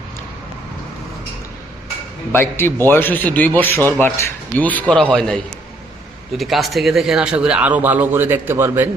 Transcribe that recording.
বাইকটি বয়স হয়েছে 2 বছর, বাট ইউজ করা হয় নাই। যদি কাছ থেকে দেখেন আশা করি আরও ভালো করে দেখতে পারবেন।